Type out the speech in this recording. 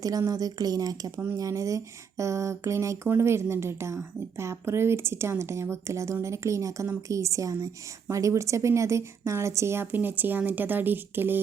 ത്തിലൊന്നത് ക്ലീനാക്കി. അപ്പം ഞാനത് ക്ലീനാക്കിക്കൊണ്ട് വരുന്നുണ്ട് കേട്ടോ. പേപ്പർ വിരിച്ചിട്ടാണ് കേട്ടോ ഞാൻ വെക്കൽ. അതുകൊണ്ട് തന്നെ ക്ലീനാക്കാൻ നമുക്ക് ഈസിയാണ്. മടി പിടിച്ചാൽ പിന്നെ അത് നാളെ ചെയ്യാം പിന്നെ ചെയ്യാം എന്നിട്ട് അത് അവിടെ ഇരിക്കലേ.